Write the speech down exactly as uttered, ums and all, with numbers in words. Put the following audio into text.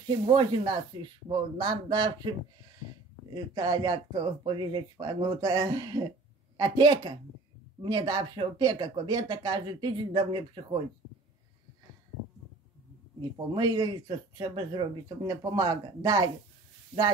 Przywozi nas już, bo nam zawsze, ta, jak to powiedzieć panu, ta opieka. Mnie zawsze opieka, kobieta każdy tydzień do mnie przychodzi. I pomyje, i co trzeba zrobić, to mnie pomaga, daje. Daje.